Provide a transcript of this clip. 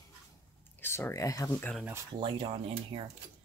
Sorry, I haven't got enough light on in here.